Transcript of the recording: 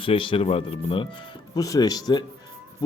Süreçleri vardır bunların. Bu süreçte